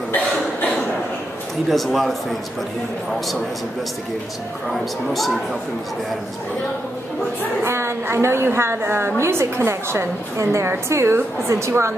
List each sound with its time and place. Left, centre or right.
1.7 s speech: centre
4.7 s speech: centre
7.6 s a woman's voice: right